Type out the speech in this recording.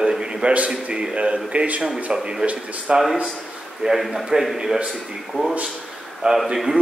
University education, without university studies. They are in a pre-university course. The